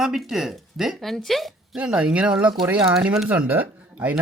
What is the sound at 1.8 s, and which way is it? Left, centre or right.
Speech, centre.